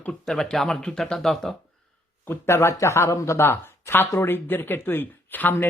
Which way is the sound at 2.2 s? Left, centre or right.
Left.